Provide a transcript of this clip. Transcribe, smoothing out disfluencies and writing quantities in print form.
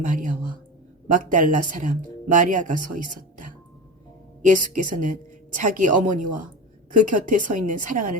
마리아와 막달라 사람 마리아가 서 있었다. 예수께서는 자기 어머니와 그 곁에 서 있는 사랑하는